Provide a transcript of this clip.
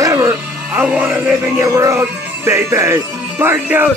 Forever. I want to live in your world, baby. Bardo.